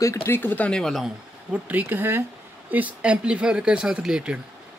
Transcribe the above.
एक ट्रिक बताने वाला हूँ, वो ट्रिक है इस एम्पलीफायर के साथ रिलेटेड।